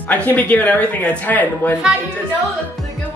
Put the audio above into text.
I can't be giving everything a 10 when. How do you know that the good